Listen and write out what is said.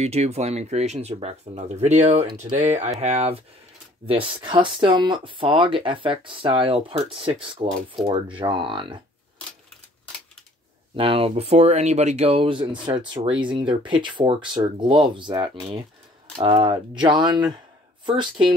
YouTube, Flaming Creations, here back with another video, and today I have this custom FOGFX style Part 6 glove for John. Now, before anybody goes and starts raising their pitchforks or gloves at me, John first came